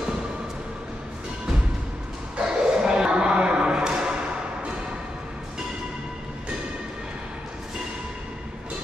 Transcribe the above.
มากเลย